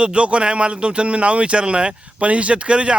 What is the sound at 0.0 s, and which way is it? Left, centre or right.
Speech, right.